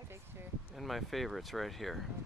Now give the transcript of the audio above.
And my favorites right here.